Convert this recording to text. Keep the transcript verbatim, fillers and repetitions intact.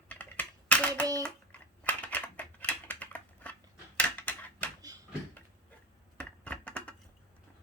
Bebe.